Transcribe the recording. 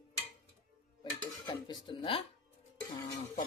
వైపు కనిపిస్తుందా?